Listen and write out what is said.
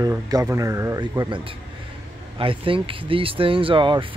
Governor equipment. I think these things are